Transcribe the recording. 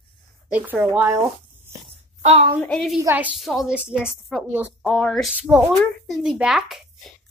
Like, for a while. And if you guys saw this, yes, the front wheels are smaller than the back.